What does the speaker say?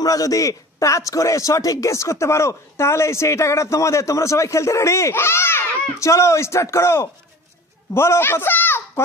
তোমরা যদি টাচ করে সঠিক গেস করতে পারো তাহলে সেই টাকাটা তোমাদের। তোমরা সবাই খেলতে রেডি? চলো স্টার্ট করো। বলো কত?